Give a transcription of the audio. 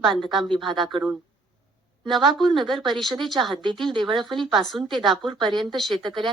बांधकाम विभागाकडून नवापूर नगर परिषदेच्या हद्दीतील देवळफली पासून ते दापूर पर्यंत शेतकऱ्यांना.